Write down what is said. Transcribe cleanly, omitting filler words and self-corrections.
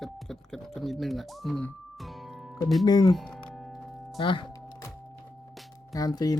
ก็นิดนึงอ่ะ ก็นิดนึง นะ งานจีน